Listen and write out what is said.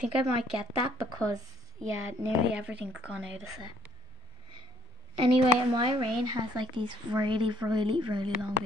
Think I might get that because, yeah, nearly everything's gone out of set. Anyway, Amaya Rain has like these really, really, really long